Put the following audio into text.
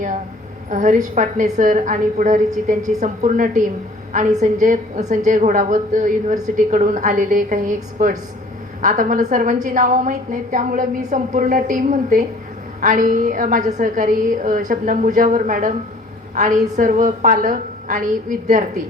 Harish Patne sir आणि पुढारीची त्यांची संपूर्ण टीम आणि संजय संजय घोडावत युनिव्हर्सिटीकडून आलेले काही एक्सपर्ट्स. आता मला सर्वांची नावं माहीत नाहीत, त्यामुळं मी संपूर्ण टीम म्हणते आणि माझ्या सहकारी शबनम मुजावर मॅडम आणि सर्व पालक आणि विद्यार्थी.